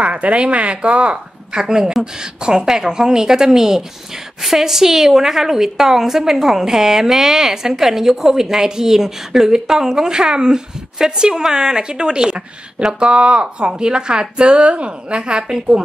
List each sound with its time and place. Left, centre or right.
0.0 s a woman's voice: right